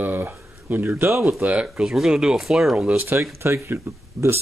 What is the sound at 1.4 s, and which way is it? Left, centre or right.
Speech, right.